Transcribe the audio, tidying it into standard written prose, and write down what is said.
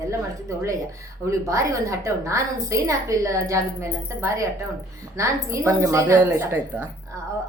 ಎಲ್ಲ ಮಾಡ್ತಿದ್ದೆ ಒಳ್ಳೆಯ. ಅವಳಿಗೆ ಭಾರಿ ಒಂದು ಹಠ ಉಂಟು, ನಾನೊಂದು ಸೈನ್ ಹಾಕ್ಲಿಲ್ಲ ಜಾಗದ ಮೇಲೆ ಅಂತ ಭಾರಿ ಹಠ ಉಂಟು. ನಾನು ಅಪ್ಪನಿಗೆ ಮದುವೆ ಎಲ್ಲ ಇಷ್ಟ ಆಯ್ತಾ?